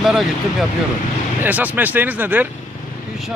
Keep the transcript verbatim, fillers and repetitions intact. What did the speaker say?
Merak ettim, yapıyorum. Esas mesleğiniz nedir? İnşaat.